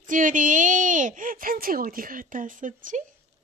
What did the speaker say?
쭈리, 산책 어디 갔다 왔었지?